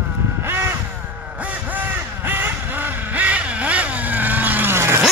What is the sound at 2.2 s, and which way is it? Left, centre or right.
Vehicle, right.